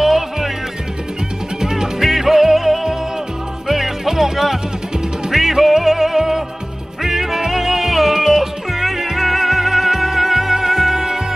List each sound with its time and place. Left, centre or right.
0.0 s music: centre
1.6 s music: centre
2.0 s music: centre